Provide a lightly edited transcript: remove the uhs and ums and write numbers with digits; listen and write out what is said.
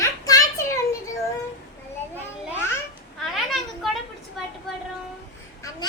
காய்ச்சல் வந்துடும். ஆனா நாங்க கொடை பிடிச்சு பாட்டு பாடுறோம். ஆனா.